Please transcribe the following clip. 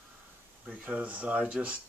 because I just